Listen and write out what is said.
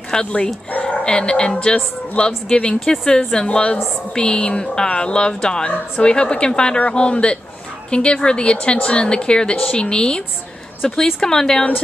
Cuddly and just loves giving kisses and loves being loved on. So we hope we can find her a home that can give her the attention and the care that she needs. So please come on down to